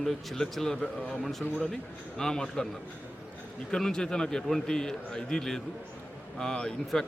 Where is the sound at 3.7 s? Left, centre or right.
Centre.